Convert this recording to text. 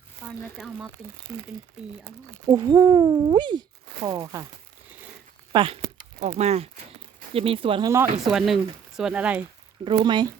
ปานว่าจะเอามาเป็นกินเป็นปีอร่อย โอ้โหยพอค่ะไปออกมา จะมีสวนข้างนอกอีกสวนหนึ่งสวนอะไร รู้ไหม